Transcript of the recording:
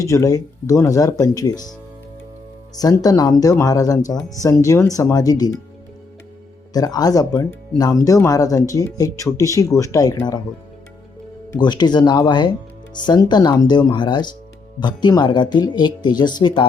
जुलै 2025, संत नामदेव महाराजांचा संजीवन समाधी दिन. तर आज आपण नामदेव महाराजांची एक छोटीशी गोष्ट ऐकणार आहोत. गोष्टीचं नाव आहे संत नामदेव महाराज, भक्तिमार्गातील एक तेजस्वी तारा.